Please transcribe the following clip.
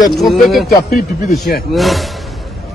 T'es trompé que tu as pris pipi de chien. Oui.